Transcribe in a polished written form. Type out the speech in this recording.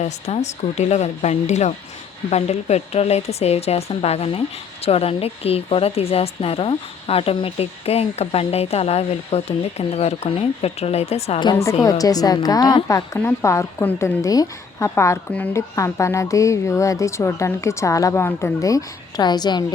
చేస్తాం. స్కూటీలో కాదు, బండిలో పెట్రోల్ అయితే సేవ్ చేస్తాం బాగానే. చూడండి, కీ కూడా తీసేస్తున్నారు ఆటోమేటిక్గా. ఇంకా బండి అయితే అలా వెళ్ళిపోతుంది కింద వరకుని. పెట్రోల్ అయితే చాలా కిందకు వచ్చేసాక పక్కన పార్క్ ఉంటుంది. ఆ పార్క్ నుండి పంపానది వ్యూ అది చూడడానికి చాలా బాగుంటుంది. ట్రై చేయండి.